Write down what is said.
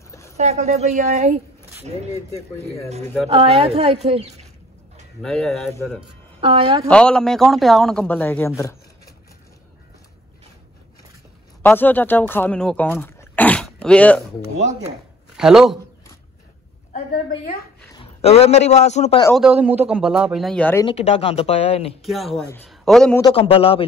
Cycle दे भैया आया ही। नहीं, नहीं, इत्थे कोई नहीं आया। इधर तो आया था इत्थे। नहीं आया इधर। आया था। ओ लम्मे कौन पिया हुण कंबल लैके अंदर? पासे हो चाचा, विखा मैनू ओह कौन। हुआ क्या? हेलो। इधर भैया। ओए, मेरी बात सुन, ओहदे मूंह तो कंबल लाह पहलां यार, इहने किड्डा गंद पाया इहने। क्या हुआ? ओहदे मूंह तो कंबल लाह।